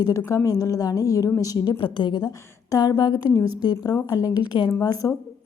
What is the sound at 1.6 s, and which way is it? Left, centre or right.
Speech, left.